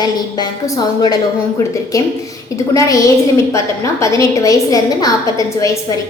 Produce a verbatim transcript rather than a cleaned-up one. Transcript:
Lead பேங்க்கு. So அவங்களோட லோகோவும் கொடுத்துருக்கேன். இதுக்குண்டான age limit பார்த்தோம்னா பதினெட்டு வயசுலேருந்து நாற்பத்தஞ்சு வயசு வரைக்கும்.